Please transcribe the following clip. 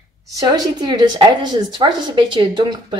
Zo ziet hij er dus uit. Dus het zwart is een beetje donkerbruin.